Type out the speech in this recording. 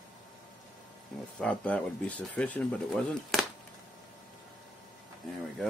I thought that would be sufficient, but it wasn't. There we go.